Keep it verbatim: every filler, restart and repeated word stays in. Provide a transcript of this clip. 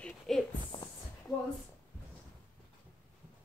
It's was.